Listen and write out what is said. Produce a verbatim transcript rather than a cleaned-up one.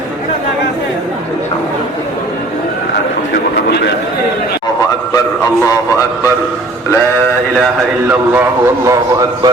আল্লাহু আকবার, আল্লাহু আকবার, লা ইলাহা ইল্লাল্লাহ, আল্লাহু আকবার।